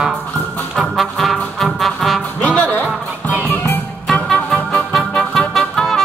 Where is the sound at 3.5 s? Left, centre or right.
Left.